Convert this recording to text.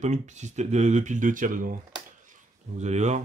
Pas mis de pile de tir dedans. Donc vous allez voir.